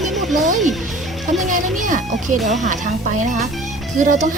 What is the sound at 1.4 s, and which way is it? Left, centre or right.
Speech, right.